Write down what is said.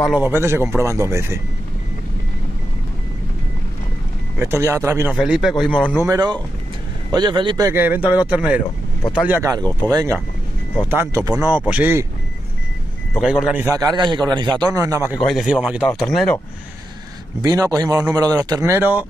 Dos veces se comprueban dos veces. Estos días atrás vino Felipe, cogimos los números. Oye, Felipe, que vente a ver los terneros. Pues tal día cargo, pues venga. Pues tanto, pues no, pues sí. Porque hay que organizar cargas y hay que organizar todo, no es nada más que cogéis y decir vamos a quitar los terneros. Vino, cogimos los números de los terneros.